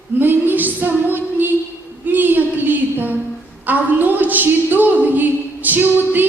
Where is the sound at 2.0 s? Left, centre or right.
Right.